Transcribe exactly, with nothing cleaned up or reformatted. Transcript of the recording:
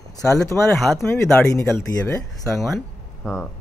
साले तुम्हारे हाथ में भी दाढ़ी निकलती है बे सांगवान। हाँ।